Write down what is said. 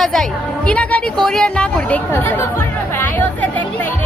যাই, কেনাকাটি করি আর না করি, দেখা যাই।